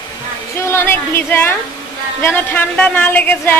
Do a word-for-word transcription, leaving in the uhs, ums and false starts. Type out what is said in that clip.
চুল অনেক ভিজা, যেন ঠান্ডা না লেগে যায়।